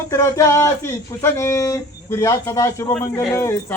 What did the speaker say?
त्यासी पुसणे, कुर्या सदा शुभमंगल.